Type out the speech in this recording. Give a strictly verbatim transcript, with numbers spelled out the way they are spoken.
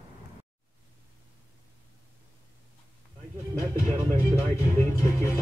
I just met the gentleman tonight who leads the Houston.